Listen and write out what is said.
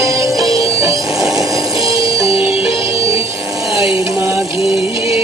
মাঘে।